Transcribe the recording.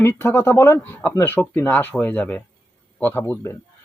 মিথ্যা কথা বলেন, আপনার শক্তি নাশ হয়ে যাবে। কথা বুঝবেন।